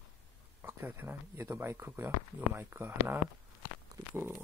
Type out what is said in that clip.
확대가 되나? 얘도 마이크고요. 이 마이크 하나, 그리고.